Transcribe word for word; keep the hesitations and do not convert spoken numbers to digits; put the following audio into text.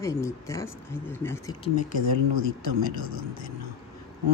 Cadenitas. Ay, Dios mío, aquí me quedó el nudito mero donde no.